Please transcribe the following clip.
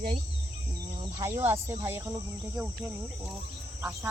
যাই। ভাইও আসছে, ভাই এখনো ঘুম থেকে উঠেনি, ও আসা।